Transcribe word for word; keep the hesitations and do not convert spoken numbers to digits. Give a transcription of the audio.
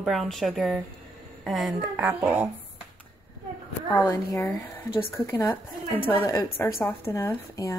Brown sugar, and apple all in here. Just cooking up until the oats are soft enough and